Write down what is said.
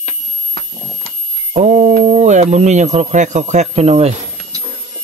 ໂອ້ຍ ມັນມີຫຍັງຄອກແຄກຄອກແຄກ ພີ່ນ້ອງເອີຍ.